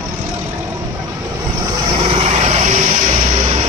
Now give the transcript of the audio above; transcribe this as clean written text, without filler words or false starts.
(no speech)